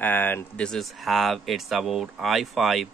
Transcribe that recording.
And this is have its about i5.